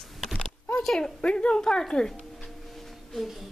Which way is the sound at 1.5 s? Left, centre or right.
Centre.